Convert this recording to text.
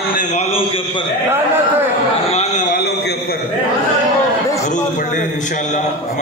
मानने वालों के ऊपर, मानने वालों के ऊपर दरूद पढ़ लें इंशाअल्लाह।